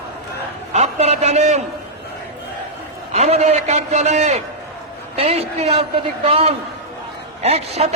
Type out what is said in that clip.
আপনারা জানেন, আমাদের কার্যালয়ে 23টি রাজনৈতিক দল একসাথে।